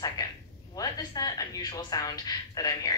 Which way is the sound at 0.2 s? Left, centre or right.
Centre.